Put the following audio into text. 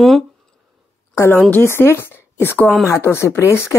हूँ कलौंजी सीड्स, इसको हम हाथों से प्रेस।